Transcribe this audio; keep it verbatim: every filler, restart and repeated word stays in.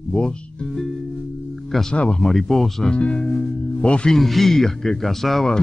Vos cazabas mariposas o fingías que cazabas.